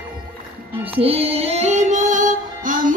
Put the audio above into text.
አርሴማ።